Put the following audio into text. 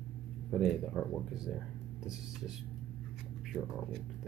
But hey, the artwork is there. This is just pure artwork.